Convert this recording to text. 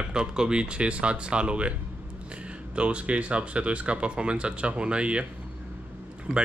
Laptop को भी 6-7 साल हो गए, तो उसके हिसाब से तो इसका परफॉर्मेंस अच्छा होना ही है।